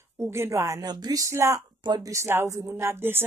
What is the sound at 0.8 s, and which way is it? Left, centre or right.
Speech, right.